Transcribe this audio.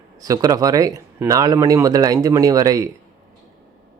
சுக்கிரஹோரை 4 மணி முதல் 5 மணி வரை.